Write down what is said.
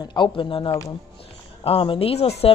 Opened none of them. And these are